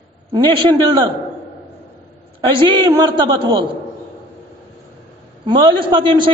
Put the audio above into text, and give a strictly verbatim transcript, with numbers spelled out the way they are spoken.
نیشن بلڈر، عظیم مرتبت وول۔ مٲلِس پتہٕ ییٚمِس۔